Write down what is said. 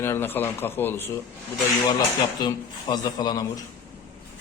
Kenarına kalan kakaolusu. Bu da yuvarlak yaptığım fazla kalan hamur.